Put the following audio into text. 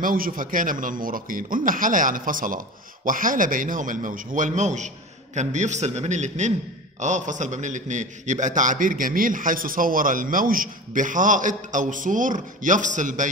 الموج فكان من المغرقين. قلنا حالة يعني فصل، وحال بينهما الموج. هو الموج كان بيفصل ما بين الاثنين؟ فصل ما بين الاثنين. يبقى تعبير جميل حيث صور الموج بحائط أو سور يفصل.